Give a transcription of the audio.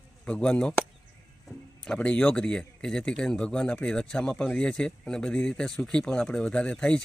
ભગવાનનો આપણે યોગ રહીએ કે જેથી કરીને ભગવાન આપણી રક્ષામાં પણ રહે છે અને બધી રીતે સુખી પણ આપણે વધારે થાય છે.